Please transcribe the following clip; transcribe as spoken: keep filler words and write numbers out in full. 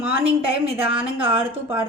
Morning time నిదానంగా ఆడుతూ పాడుతూ.